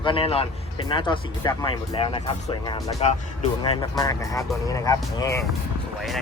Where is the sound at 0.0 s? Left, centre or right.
Centre.